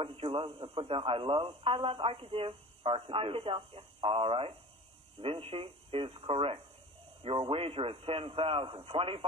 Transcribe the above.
What did you love? Put down, I love? I love Arcadoo. Arcaducelphia. All right. Vinci is correct. Your wager is 10,000.